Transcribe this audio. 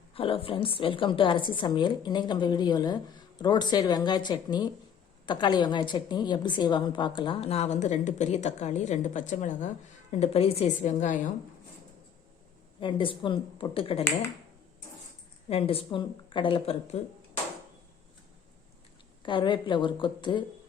Hello friends, welcome to Arasi சமையல். இன்றைக்கி நம்ம வீடியோவில் ரோட் சைடு வெங்காய சட்னி, தக்காளி வெங்காய சட்னி எப்படி செய்வாங்கன்னு பார்க்கலாம். நான் வந்து 2 பெரிய தக்காளி, 2 பச்சை மிளகாய், 2 பெரிய சைஸ் வெங்காயம், 2 ஸ்பூன் பொட்டுக்கடலை, 2 ஸ்பூன் கடலைப்பருப்பு, கருவேப்பிலை ஒரு கொத்து.